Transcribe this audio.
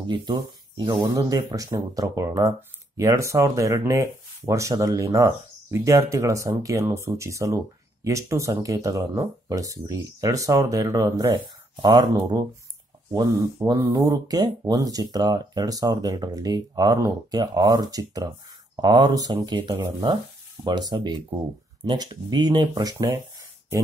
ಮುಗೀತು. ಈಗ ಒಂದೊಂದೇ ಪ್ರಶ್ನೆಗೆ ಉತ್ತರ ಕೊಡೋಣ. 2002ನೇ ವರ್ಷದಲ್ಲಿನ ವಿದ್ಯಾರ್ಥಿಗಳ ಸಂಖ್ಯೆಯನ್ನು ಸೂಚಿಸಲು ಎಷ್ಟು ಸಂಕೇತಗಳನ್ನು ಬಳಸುವಿರಿ? 2002 ಅಂದರೆ 600, 100ಕ್ಕೆ ಒಂದು ಚಿತ್ರ. 2002ರಲ್ಲಿ 600ಕ್ಕೆ 6 ಚಿತ್ರ, 6 ಸಂಕೇತಗಳನ್ನು ಬಳಸಬೇಕು. ನೆಕ್ಸ್ಟ್ ಬಿನೇ ಪ್ರಶ್ನೆ.